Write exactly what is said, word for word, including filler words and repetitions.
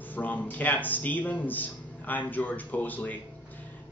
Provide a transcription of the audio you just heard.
From Cat Stevens, I'm George Possley.